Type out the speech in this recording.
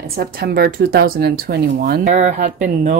September 2021, there had been no